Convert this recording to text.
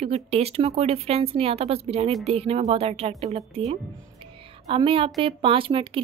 क्योंकि टेस्ट में कोई डिफरेंस नहीं आता, बस बिरयानी देखने में बहुत अट्रैक्टिव लगती है। अब मैं यहाँ पे 5 मिनट के